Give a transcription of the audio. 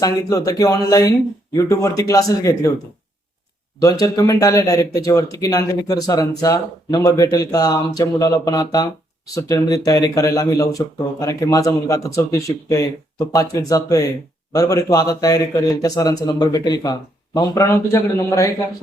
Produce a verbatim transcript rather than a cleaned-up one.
सांगितलं होतं की ऑनलाईन युट्यूबवरती क्लासेस घेतले होते. दोन चार कमेंट आले डायरेक्ट त्याच्यावरती की नांदेडकर सरांचा नंबर भेटेल का, आमच्या मुलाला पण आता सुट्ट्यांमध्ये तयारी करायला आम्ही लावू शकतो, कारण की माझा मुलगा आता चौथी शिकतोय, तो पाचवीत जातोय, बरोबर आहे, तो आता तयारी करेल, त्या सरांचा नंबर भेटेल का? मग प्रणव, तुझ्याकडे नंबर आहे का?